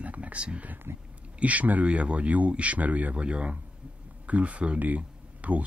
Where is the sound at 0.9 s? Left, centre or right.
Right.